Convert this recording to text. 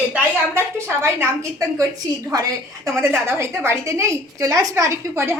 তাই আমরা একটু সবাই নাম কীর্তন করছি ঘরে। তোমাদের দাদা ভাই তো বাড়িতে নেই, চলে আসবে আরেকটু পরে।